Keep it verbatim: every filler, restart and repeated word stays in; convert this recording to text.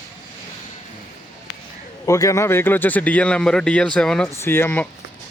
ఓకేనా? వెహికల్ వచ్చేసి D L number D L seven C M.